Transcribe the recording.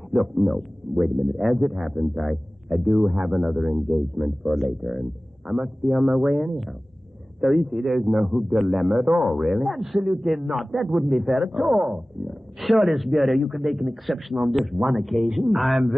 Look, no, wait a minute. As it happens, I do have another engagement for later, and I must be on my way anyhow. So, you see, there's no dilemma at all, really. Absolutely not. That wouldn't be fair at all. No. Surely, Spurio, you can make an exception on this one occasion. I'm